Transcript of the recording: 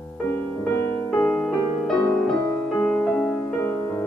(no speech)